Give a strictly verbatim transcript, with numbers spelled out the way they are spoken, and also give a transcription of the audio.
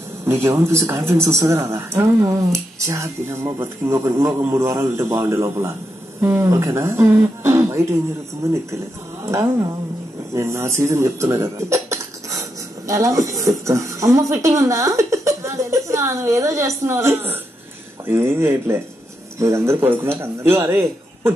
నీకేమనిపిస్తుంది? Confidence వస్తుందా రాదా? చా దీనమ్మ బతికి ఇంకొక ఇంకొక మూడు వారాలు ఉంటే బాగుండే లోపల, ఓకేనా? బయట ఏం జరుగుతుందో నీకు తెలియదు. నేను నా సీజన్ చెప్తున్నా కదా. ఎలా చెప్తా. అమ్మ ఫిట్టింగ్ ఉందా? తెలుసురా, నువ్వు ఏదో చేస్తున్నావురా. ఏం చేయట్లే, మీరందరూ పడుకున్నాక అందరూ. అరే.